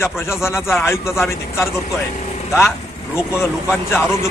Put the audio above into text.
प्रशासनाचा, आयुक्ताचा आम्ही धिक्कार करतोय का लोकांचे आरोग्य.